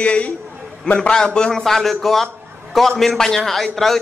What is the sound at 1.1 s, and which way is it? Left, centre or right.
Speech, centre.